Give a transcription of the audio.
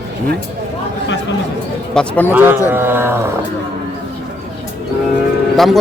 হুম? 55 চাচ্ছেন। দাম।